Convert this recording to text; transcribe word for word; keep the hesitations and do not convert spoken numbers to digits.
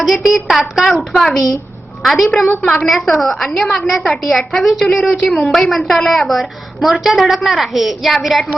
स्थगिती तात्काळ उठवावी आदी प्रमुख मागण्यासह अन्य मागण्यासाठी अठ्ठावीस जुलै रोजी मुंबई मंत्रालयावर मोर्चा धडकणार आहे. या विराट.